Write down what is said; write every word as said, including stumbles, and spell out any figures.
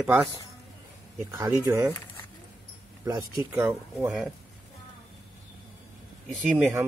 पास एक खाली जो है प्लास्टिक का वो है, इसी में हम।